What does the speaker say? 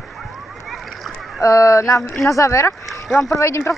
Na záver. Ja vám prvé idem trochu.